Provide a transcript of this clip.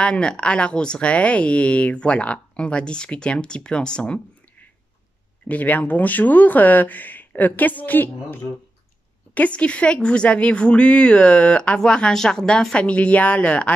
À la Roseraie et voilà, on va discuter un petit peu ensemble. Eh bien, bonjour. Qu'est-ce qui fait que vous avez voulu avoir un jardin familial à